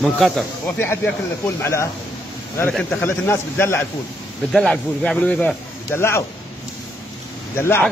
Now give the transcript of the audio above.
من قطر. هو في حد بياكل الفول معلقه؟ غيرك انت خليت الناس بتدلع الفول. بتدلع الفول، بيعملوا إيه بقى؟ بتدلعوا. بتدلعوا.